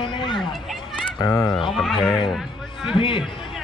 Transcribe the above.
กำแพง พี่